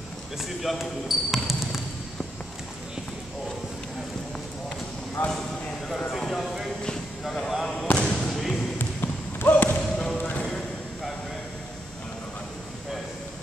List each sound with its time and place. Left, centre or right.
0.4 s speech: centre
5.2 s speech: left
6.1 s a sound: centre
7.2 s basketball bounce: centre
8.0 s basketball bounce: centre
8.3 s basketball bounce: centre
8.7 s basketball bounce: left
9.5 s a sound: left
9.8 s basketball bounce: centre